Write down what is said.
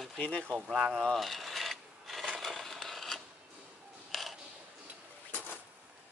Phín ꞌnị khổm lăng rồi.